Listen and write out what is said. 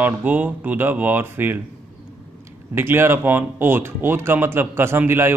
Not go to the war field. Declare upon oath, oath का मतलब कसम दिलाई।